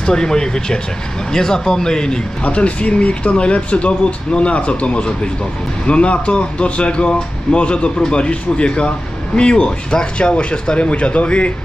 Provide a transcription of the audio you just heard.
Historii moich wycieczek. No, nie zapomnę jej nigdy. A ten filmik to najlepszy dowód, no na co to może być dowód? No na to, do czego może doprowadzić człowieka miłość. Zachciało się staremu dziadowi.